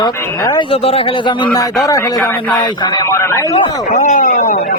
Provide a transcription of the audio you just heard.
এই যে ধরা খেলে জামিন নাই, ধরা খেলে জামিন নাই। হ্যাঁ।